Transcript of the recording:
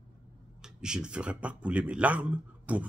Je ne ferai pas couler mes larmes pour